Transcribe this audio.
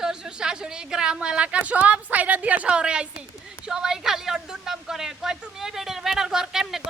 শ্বশুর শাশুড়ি গ্রাম এলাকা সব সাইরা দিয়ে শহরে আইছি। সবাই খালি ওর দুর্নাম করে, কয় তুমি এই বেডের বেড়ার ঘর কেমনে?